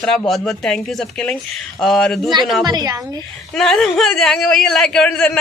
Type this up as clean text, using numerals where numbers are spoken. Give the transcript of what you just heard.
बहुत बहुत thank you सबके लिए। और दूध ना मर जाएंगे, ना तो मर जाएंगे भैया। Like comment.